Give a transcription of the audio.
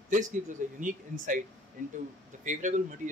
This gives us a unique insight into the favorable material.